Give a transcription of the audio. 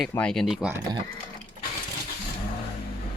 ขไมล์กันดีกว่านะครับ